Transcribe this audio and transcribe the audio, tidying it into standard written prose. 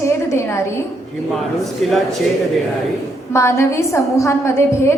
छेद देणारी, ही माणुसकीला छेद देणारी, मानवी समूहांमध्ये भेद.